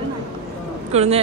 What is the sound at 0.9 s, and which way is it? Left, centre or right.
Speech, centre.